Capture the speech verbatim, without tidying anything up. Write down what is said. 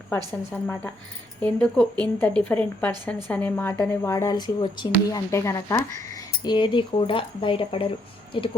Persons అన్నమాట. ఎందుకు ఇంత డిఫరెంట్ పర్సన్స్ అనే మాటని వాడాల్సి వచ్చింది అంటే కనుక ఏది కూడా బయటపడరు. ఇటు.